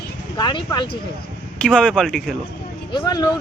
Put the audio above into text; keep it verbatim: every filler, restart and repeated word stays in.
গাড়ি পাল্টি খেয়েছে। কিভাবে পাল্টি খেলো? এবার লোক।